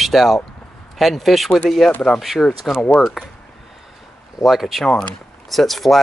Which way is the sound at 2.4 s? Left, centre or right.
Left.